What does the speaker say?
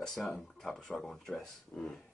A certain type of struggle and stress.